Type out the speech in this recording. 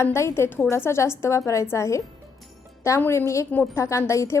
कांदा इथे थोडासा जास्त वापरायचा आहे, त्यामुळे मी एक मोठा कांदा इथे.